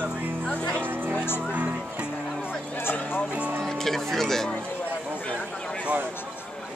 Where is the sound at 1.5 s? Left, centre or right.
Right.